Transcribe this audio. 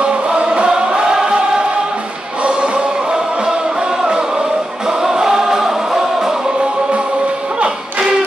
Come on.